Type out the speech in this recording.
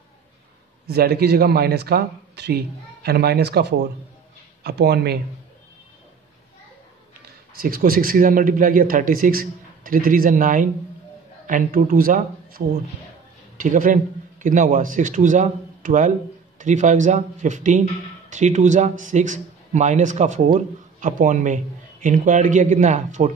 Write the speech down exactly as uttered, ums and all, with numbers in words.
Z की जगह minus का three and minus का फोर अपॉन में सिक्स को सिक्स के साथ मल्टीप्लाई किया thirty six, three three ज़ा nine and to to ज़ा फोर। ठीक है फ्रेंड, कितना हुआ सिक्स टू ज़ा twelve, three five ज़ा fifteen, three to ज़ा सिक्स, माइनस का फोर अपॉन में इनको ऐड किया कितना है फोर।